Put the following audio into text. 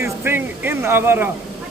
Thing in our.